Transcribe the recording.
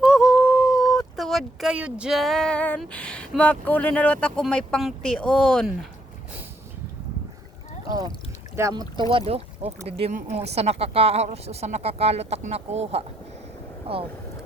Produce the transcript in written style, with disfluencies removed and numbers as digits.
Uhu, tuwad kayo dyan. Makuli na liwat ako may pangtion. Oh, damo tuwad, oh. Oh, didi mo, usa nakakalot ak nakuha. Oh.